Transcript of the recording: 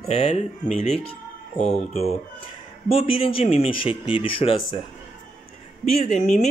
El Melik oldu. Bu birinci mimin şekliydi şurası. Bir de mimin